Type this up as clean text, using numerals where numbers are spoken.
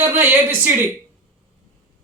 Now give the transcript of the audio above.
ABCD.